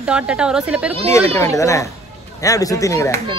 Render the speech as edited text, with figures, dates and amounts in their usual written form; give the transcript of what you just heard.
Dot tata வரும். சில பேர் முடிய வெட்ட வேண்டியதானே, ஏன் அப்படி சுத்தி நிக்கிற?